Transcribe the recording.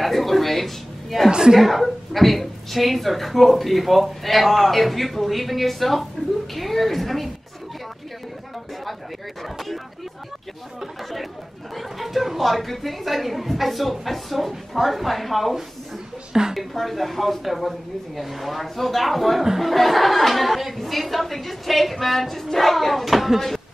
That's all the rage. Yeah. Yeah. I mean, chains are cool, people. They are. If you believe in yourself, who cares? I mean, I've done a lot of good things. I mean, I sold part of my house. Part of the house that I wasn't using anymore. I sold that one. And then if you see something, just take it, man. Just take it.